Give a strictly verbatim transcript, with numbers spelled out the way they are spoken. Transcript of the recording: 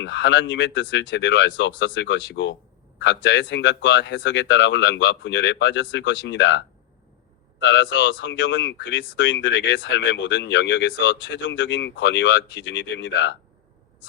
하나님의 뜻을 제대로 알 수 없었을 것이고 각자의 생각과 해석에 따라 혼란과 분열에 빠졌을 것입니다. 따라서 성경은 그리스도인들에게 삶의 모든 영역에서 최종적인 권위와 기준이 됩니다.